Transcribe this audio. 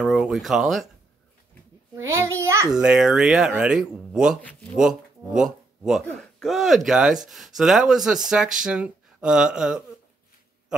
Remember what we call it? Lariat. Lariat. Ready? W, w, w, w. Good, guys. So that was a section.